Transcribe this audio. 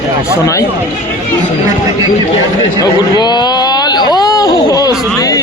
Sonai. O good ball, O Sudip.